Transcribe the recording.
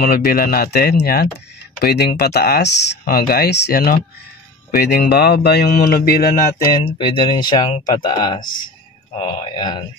Manobela natin, yan. Pwedeng pataas, oh guys, yan o. Pwedeng bababa yung manobela natin, pwede rin siyang pataas. Oh, yan.